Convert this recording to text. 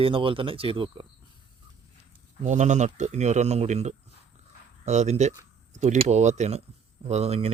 ചെയ്യുന്ന പോലെ തന്നെ ചെയ്ത് വെക്കുക. മൂന്നെണ്ണം നട്ട് ഇനി ഒരെണ്ണം കൂടി ഉണ്ട്. അതതിന്റെ തൊലി പോവാത്തതാണ്. അപ്പോൾ അതിങ്ങനെ.